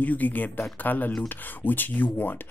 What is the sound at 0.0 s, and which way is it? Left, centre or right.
Speech, left.